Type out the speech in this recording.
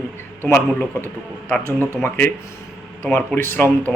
তোমার মূল্য কতটুকু। তার জন্য তোমাকে তোমার পরিশ্রম, তোমার।